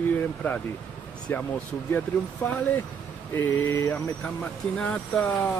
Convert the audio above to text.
Vivere in Prati. Siamo su Via Trionfale e a metà mattinata.